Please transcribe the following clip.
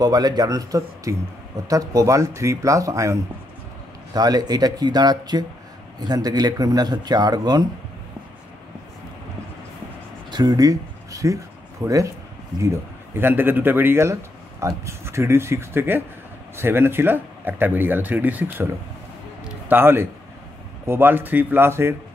কোবাল্টের জারণ স্তর 3, অর্থাৎ কোবাল্ট 3+ আয়ন। তাহলে এটা কি দাঁড়াচ্ছে? এখান থেকে ইলেকট্রন বিন্যাস হচ্ছে argon 3d6 4s 0। এখান থেকে দুটো বেরিয়ে গেল, আর 3d6 থেকে 7 ছিল, একটা বেরিয়ে গেল, 3d6 হলো। তাহলে কোবাল্ট 3 প্লাসের।